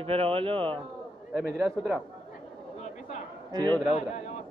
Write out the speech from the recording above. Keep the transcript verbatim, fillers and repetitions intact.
Pero boludo. Eh, ¿me tirás otra? Sí, otra, otra.